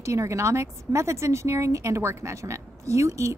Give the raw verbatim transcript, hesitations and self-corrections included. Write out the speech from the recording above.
And ergonomics, methods engineering, and work measurement. You eat.